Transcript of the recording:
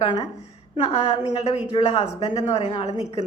ആണ് നിങ്ങളുടെ വീട്ടിലുള്ള ഹസ്ബൻഡ് എന്ന് പറയുന്ന ആൾ നിൽക്കുന്നത്.